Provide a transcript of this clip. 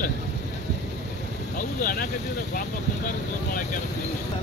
ಹೌದು, ಅಣಕತ್ತಿದ್ರೆ ಪಾಪ ಕುಂಬಾರ ದೂರ ಮಾಡಾಕ್ಯಾರ.